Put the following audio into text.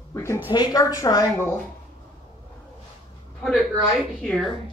We can take our triangle, put it right here.